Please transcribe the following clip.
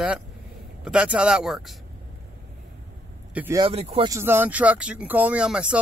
That. But that's how that works. If you have any questions on trucks, you can call me on my cell.